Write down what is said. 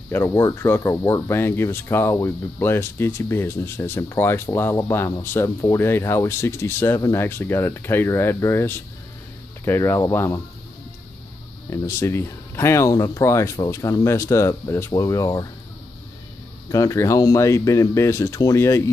Got a work truck or work van, give us a call. We'd be blessed to get you business. It's in Priceville, Alabama, 748 Highway 67. I actually got a Decatur address, Decatur, Alabama. In the city town of Priceville. It's kind of messed up, but that's where we are. Country homemade, been in business 28